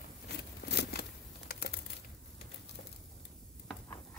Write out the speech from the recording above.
(no speech)